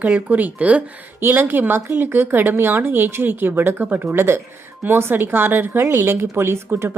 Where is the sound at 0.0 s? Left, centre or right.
Centre.